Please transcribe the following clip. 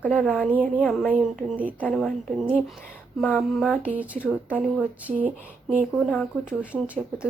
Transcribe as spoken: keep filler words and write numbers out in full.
అక్కడ రాణి అని అమ్మాయి ఉంటుంది. తను అంటుంది, మా అమ్మ టీచరు, తను వచ్చి నీకు నాకు ట్యూషన్ చెబుతుంది.